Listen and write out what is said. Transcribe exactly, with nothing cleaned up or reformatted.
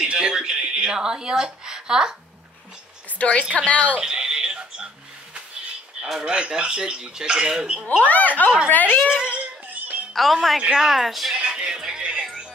No, he like, huh? The stories come out. All right, that's it. You check it out. What? Already? Oh my gosh.